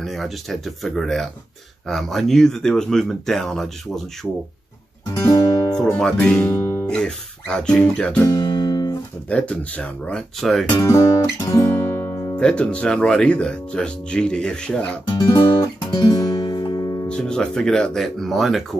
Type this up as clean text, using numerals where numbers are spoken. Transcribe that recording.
Anything. I just had to figure it out. I knew that there was movement down, I just wasn't sure. Thought it might be F, R, G down to, but that didn't sound right. So that didn't sound right either, just G to F sharp. As soon as I figured out that minor chord,